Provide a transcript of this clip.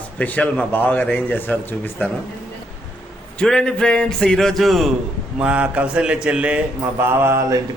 Special మా బావగారు ఏం చేస్తారో చూపిస్తాను. చూడండి ఫ్రెండ్స్, ఈరోజు మా కౌసల్య చెల్లె మా బావ వాళ్ళ ఇంటికి.